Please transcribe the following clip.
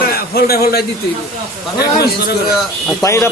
ফলটাই ফলটাই দিতে হইব। এক মাস পরে পরে। আর পানিটা।